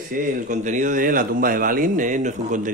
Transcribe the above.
El contenido de la tumba de Balin no es un contenido.